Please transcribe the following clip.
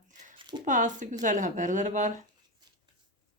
Bu bazı güzel haberler var.